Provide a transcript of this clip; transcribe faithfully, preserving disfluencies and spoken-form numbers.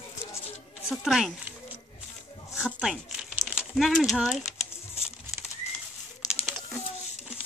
سطرين خطين. نعمل هاي.